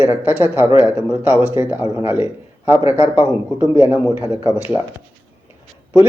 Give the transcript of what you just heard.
रक्ताच्या थारोळ्यात मृत अवस्थेत आढळून आले. हा प्रकार पाहून कुटुंबियांना मोठा धक्का बसला. पोलीस.